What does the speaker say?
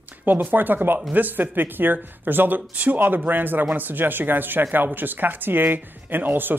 Well, before I talk about this fifth pick here, there's two other brands that I want to suggest you guys check out, which is Cartier and also